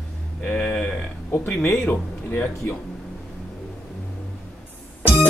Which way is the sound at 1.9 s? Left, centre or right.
Left.